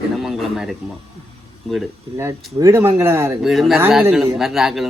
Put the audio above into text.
மங்களமா இருக்குமா வீடு? இல்ல, வீடு மங்களமா இருக்கு. வீடு வர்ற ஆக்களும்.